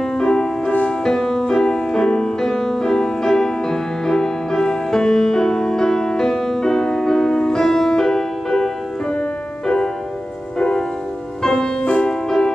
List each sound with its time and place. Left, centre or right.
0.2 s music: centre
0.7 s music: left
1.0 s music: centre
10.6 s music: left
11.8 s music: left
12.1 s music: centre